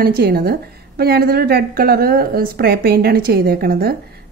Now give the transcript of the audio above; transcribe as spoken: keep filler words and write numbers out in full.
ചെയ്യണത്. അപ്പോൾ ഞാനിതിൽ red colour spray പെയിൻറ്റാണ് ചെയ്തേക്കണത്.